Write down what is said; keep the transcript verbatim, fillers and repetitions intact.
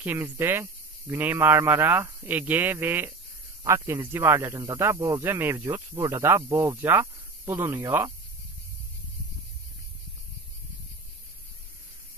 Ülkemizde Güney Marmara, Ege ve Akdeniz civarlarında da bolca mevcut. Burada da bolca bulunuyor.